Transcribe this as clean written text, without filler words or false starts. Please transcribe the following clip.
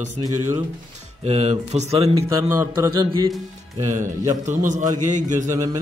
Görüyorum. Fısların miktarını arttıracağım ki yaptığımız Ar-Ge'yi gözlemlemeniz.